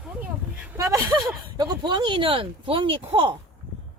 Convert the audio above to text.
봐봐. 요거 부엉이는 부엉이 코.